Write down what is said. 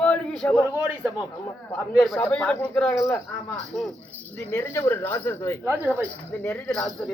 1 கோடி சமம். அந்த சபையில கொடுக்குறாங்கல்ல. ஆமா. இது நிறைஞ்ச ஒரு ராஜசபை. ராஜசபை. இந்த நிறைஞ்ச ராஜசபை.